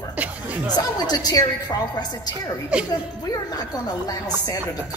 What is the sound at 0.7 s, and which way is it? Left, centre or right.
Speech, left.